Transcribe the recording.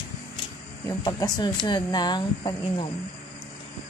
Yung pagkasunod-sunod ng pag-inom.